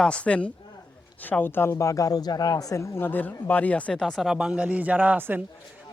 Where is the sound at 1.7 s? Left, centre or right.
Left; by 5.4 s right.